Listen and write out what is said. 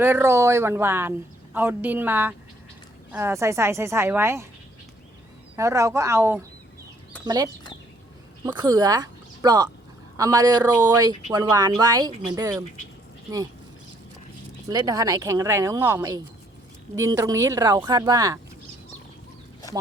โรยๆหวานๆเอาดินมา ใส่ไว้ แล้วเราก็เอา เมล็ด มะเขือเปราะเอามาโรยๆหวานๆไว้เหมือนเดิม นี่ เมล็ดพันธุ์ไหนแข็งแรงแล้วงอกมาเอง ดินตรงนี้เราคาดว่า